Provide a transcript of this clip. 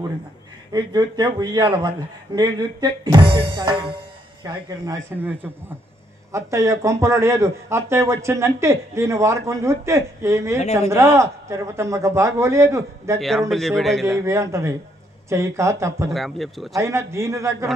ఇది చూస్తే ఉయ్యాల వల్ల, నేను చూస్తే చాకిరి నాశనమే చెప్పాను. అత్తయ్య కొంపలో లేదు, అత్తయ్య వచ్చిందంటే దీని వారకం చూస్తే ఏమీ చంద్ర తిరుపతమ్మకు బాగోలేదు, దగ్గరుండి సేవ చేయవే అంటది. చేయక తప్పదు. అయినా దీని దగ్గర.